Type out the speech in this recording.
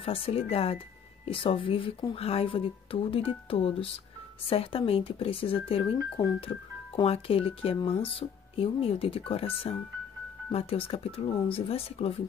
Facilidade e só vive com raiva de tudo e de todos, certamente precisa ter um encontro com aquele que é manso e humilde de coração. Mateus capítulo 11, versículo 20.